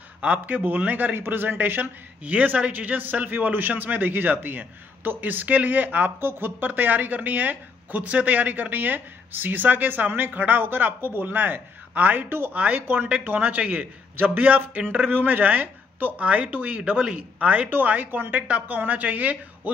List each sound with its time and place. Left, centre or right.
0.2 s a man's voice: right